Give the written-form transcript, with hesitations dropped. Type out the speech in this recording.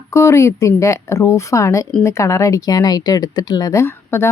അക്വേറിയത്തിൻ്റെ റൂഫാണ് ഇന്ന് കളറടിക്കാനായിട്ട് എടുത്തിട്ടുള്ളത്. അപ്പോൾ അതാ